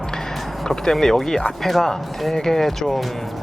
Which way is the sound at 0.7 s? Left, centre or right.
Centre.